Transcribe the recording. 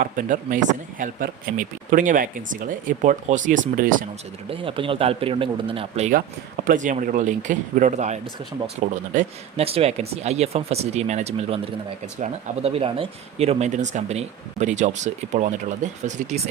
Carpenter, mason, helper, MEP തുടങ്ങിയ വാക്കൻസികൾ ഇപ്പോൾ OCS middle east announce ചെയ്തിട്ടുണ്ട്. അപ്പോൾ നിങ്ങൾ താല്പര്യമുണ്ടെങ്കിൽ ഉടൻ തന്നെ അപ്ലൈ ചെയ്യുക. അപ്ലൈ ചെയ്യാൻ വേണ്ടിയിട്ടുള്ള ലിങ്ക് വീഡിയോയുടെ താഴെ ഡിസ്ക്രിപ്ഷൻ ബോക്സിൽ കൊടുക്കുന്നുണ്ട്. Next vacancy IFM facility മാനേജ്മെൻറ്റിൽ വന്നിരിക്കുന്ന വാക്കൻസികളാണ്. അബുദാബിയിലാണ് ഈ ഒരു maintenance company jobs ഇപ്പോൾ വന്നിട്ടുള്ളത്. ഫെസിലിറ്റീസ്.